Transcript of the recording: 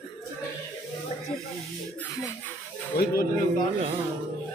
वही सोच रहे उतार। हाँ।